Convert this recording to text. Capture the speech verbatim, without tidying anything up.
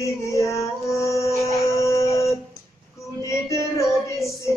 Ku didera di.